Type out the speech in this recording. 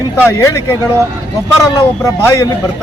ಇಂಥ ಹೇಳಿಕೆಗಳು ಒಬ್ಬರಲ್ಲ ಒಬ್ಬರ ಬಾಯಿಯಲ್ಲಿ ಬರ್ತಾ.